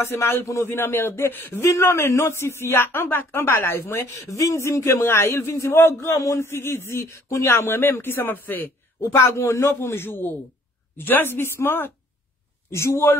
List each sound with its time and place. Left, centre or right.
0.0 s a man's voice: left
12.7 s a man's voice: left